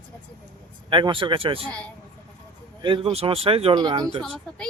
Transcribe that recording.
কাছাকাছি হয়ে গেছে। এক মাসের কাছে হয়েছে। হ্যাঁ, এক মাসের কাছাকাছি হয়ে গেছে। এইরকম সমস্যায় জল এরকম আনতে হচ্ছে। সমস্যাতেই।